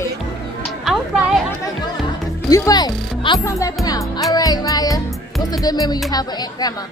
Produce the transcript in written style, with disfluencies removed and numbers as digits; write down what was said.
All right. You're right. I'll come back around. All right, Raya. What's a good memory you have with Aunt Grandma?